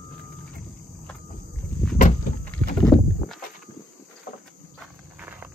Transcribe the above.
(no speech)